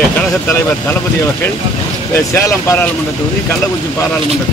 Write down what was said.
கழகத் தலைவர் தளபதி அவர்கள் சேலம் பாராளுமன்ற தொகுதி, கள்ளக்குறிச்சி பாராளுமன்ற